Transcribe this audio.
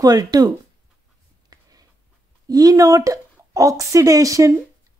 Equal to E naught oxidation.